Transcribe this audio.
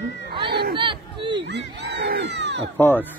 A pause.